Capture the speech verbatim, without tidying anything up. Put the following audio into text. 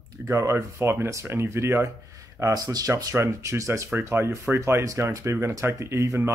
go over five minutes for any video. Uh, so let's jump straight into Tuesday's free play. Your free play is going to be, we're gonna take the even money.